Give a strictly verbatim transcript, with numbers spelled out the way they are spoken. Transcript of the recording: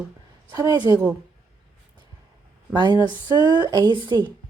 삼의 제곱 마이너스 AC.